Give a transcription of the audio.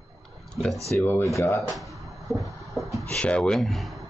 Let's see what we got, shall we?